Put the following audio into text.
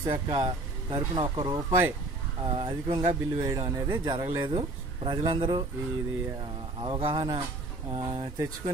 యొక్క తరపున ఒక్క రూపాయి అధికంగా బిల్లు వేయడం అనేది జరగలేదు. ప్రజలందరూ ఇది అవగాహన తెచ్చుకొని.